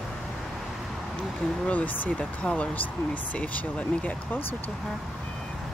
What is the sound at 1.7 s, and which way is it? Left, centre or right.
Speech, centre.